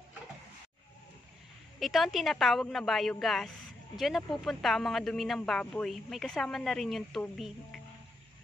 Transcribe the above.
Ito ang tinatawag na biogas. Diyan napupunta ang mga dumi ng baboy. May kasama na rin yung tubig.